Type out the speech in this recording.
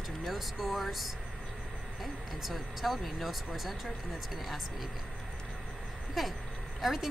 Enter no scores. Okay, and so it told me no scores entered, and then it's going to ask me again. Okay, everything.